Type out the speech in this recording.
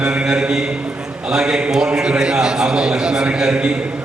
గారికి, అలాగే కోఆర్డినేటర్ అయిన ఆగో లక్ష్మీనారాయణ గారికి.